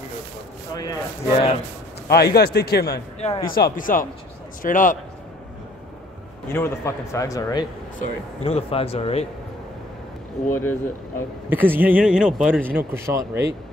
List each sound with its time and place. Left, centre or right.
0.7 s speech: centre
2.0 s a man's voice: left
6.5 s speech: centre
8.5 s speech: left
10.5 s speech: centre
11.4 s a man's voice: centre
12.7 s speech: centre